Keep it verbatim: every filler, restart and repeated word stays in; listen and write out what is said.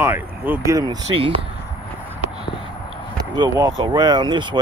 All right, we'll get him and see. We'll walk around this way.